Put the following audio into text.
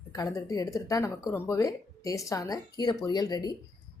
கலந்துக்கிட்டு எடுத்துக்கிட்டால் நமக்கு ரொம்பவே டேஸ்ட்டான கீரை பொரியல் ரெடி.